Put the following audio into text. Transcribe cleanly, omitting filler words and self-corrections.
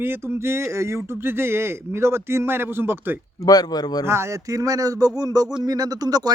मी तुमची यूट्यूबचे जे आहे, मी जवळ 3 महिन्यापासून बघतोय. बर बर बर हा, या 3 महिन्यापासून बघून बघून मी नंतर तुमचा.